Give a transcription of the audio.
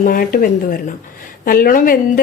നന്നായിട്ട് വെന്ത് വരണം. നല്ലോണം വെന്ത്.